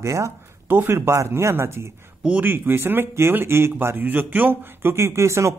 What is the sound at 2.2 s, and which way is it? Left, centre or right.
Speech, centre.